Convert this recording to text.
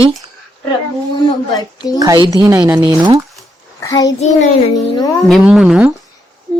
ప్రభువును బట్టి ఖైదీనైన నేను ఖైదీనైన నేను మిమ్మును.